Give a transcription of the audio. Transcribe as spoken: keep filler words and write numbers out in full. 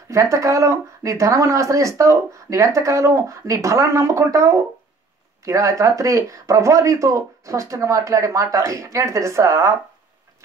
నువ్వెంతకాలం నీ ధనమును ఆశ్రయిస్తావు? నువ్వెంతకాలం నీ బలాన్ని నమ్ముకుంటావు? ఈ రాత్రి ప్రభువా నీతో స్పష్టంగా మాట్లాడే మాట ఏంటి తెలుసా?